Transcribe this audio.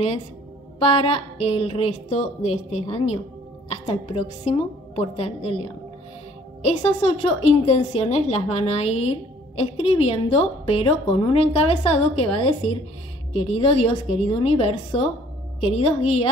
Para el resto de este año, hasta el próximo Portal de León. Esas 8 intenciones las van a ir escribiendo, pero con un encabezado que va a decir: querido Dios, querido universo, queridos guías,